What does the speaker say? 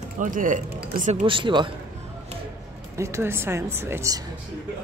Ovde je zagušljivo. I tu je sajam cveća.